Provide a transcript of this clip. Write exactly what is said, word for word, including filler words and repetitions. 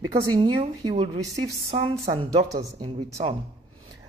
Because he knew he would receive sons and daughters in return.